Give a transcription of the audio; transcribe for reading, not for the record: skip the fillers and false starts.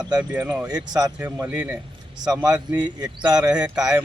માતા બહેનો એક સાથે મળીને સમાજની એકતા રહે કાયમ.